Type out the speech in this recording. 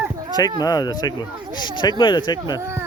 Çekme ha öyle çekme. Şşt, çekme öyle çekme.